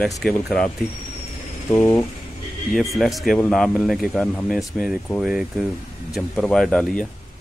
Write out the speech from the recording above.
Flex cable ख़राब थी, तो ये फ्लेक्स केबल ना मिलने के कारण हमने इसमें देखो एक जंपर वायर डाली है।